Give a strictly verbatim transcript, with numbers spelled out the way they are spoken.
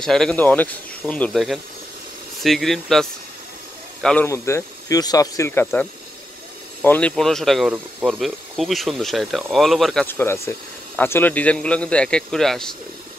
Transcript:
শাড়িটা কিন্তু অনেক সুন্দর দেখেন, sea green plus কালোর মধ্যে pure soft silk কাতান, অনলি পনেরোশো টাকা করে পড়বে। খুবই সুন্দর শাড়িটা, অল ওভার কাজ করা আছে। আঁচলের ডিজাইনগুলো কিন্তু এক এক করে আস।